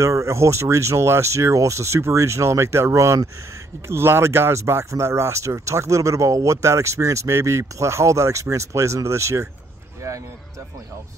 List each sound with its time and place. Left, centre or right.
0.0 s speech: right